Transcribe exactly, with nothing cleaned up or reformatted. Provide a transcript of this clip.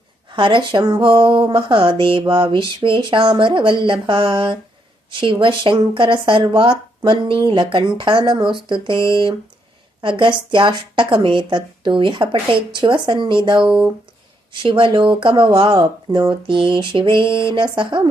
ಹರ ಶಂಭೋ ಮಹಾದೇವ ವಿಶ್ವೇಶಾಮರವಲ್ಲಭ ಶಿವಶಂಕರ ಸರ್ವಾತ್ಮನ್ನೀಲಕಂಠ ನಮೋಸ್ತುತೆ. ಅಗಸ್ತ್ಯಾಷ್ಟಕಮೇತತ್ತು ಯಃ ಪಠೇತ್ ಶಿವಸನ್ನಿಧೌ ಶಿವಲೋಕಮವಾಪ್ನೋತಿ ಶಿವೇನ ಸಹ.